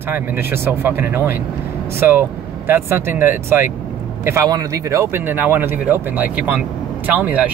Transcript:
Time, and it's just so fucking annoying. So that's something that it's like, if I want to leave it open, then I want to leave it open. Like, keep on telling me that.